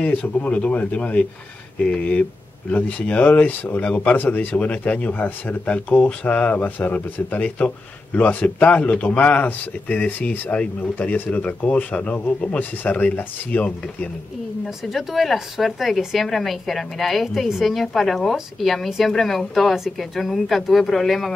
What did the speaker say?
O cómo lo toman el tema de los diseñadores o la comparsa te dice, bueno, este año vas a hacer tal cosa, vas a representar esto, lo aceptás, lo tomás, te decís, ay, me gustaría hacer otra cosa, ¿no? ¿Cómo es esa relación que tienen? Y no sé, yo tuve la suerte de que siempre me dijeron, mira, este diseño es para vos, y a mí siempre me gustó, así que yo nunca tuve problema.